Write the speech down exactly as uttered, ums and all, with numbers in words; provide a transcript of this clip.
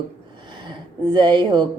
যাই হোক।